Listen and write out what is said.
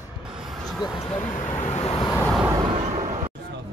Küçük.